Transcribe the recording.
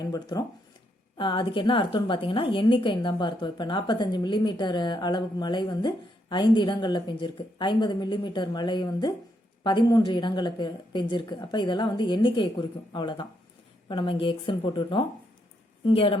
பயன்படுத்துகிறோம். அதுக்கு என்ன அர்த்தம்னு பார்த்தீங்கன்னா எண்ணிக்கைன்னு தான் பார்த்தோம். இப்போ 45 மில்லிமீட்டர் அளவுக்கு மழை வந்து 5 இடங்களில் பெஞ்சிருக்கு. 50 மில்லிமீட்டர் மழை வந்து 13 இடங்களில் பெஞ்சிருக்கு. அப்போ இதெல்லாம் வந்து எண்ணிக்கையை குறிக்கும், அவ்வளோதான். இப்போ நம்ம இங்கே எக்ஸ்ன்னு போட்டுட்டோம். இங்கே.